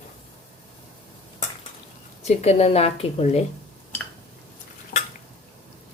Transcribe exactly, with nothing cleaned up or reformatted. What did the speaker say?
ಚಿಕನನ್ನು ಹಾಕಿಕೊಳ್ಳಿ.